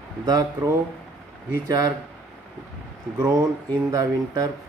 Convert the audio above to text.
The crop which are grown in the winter.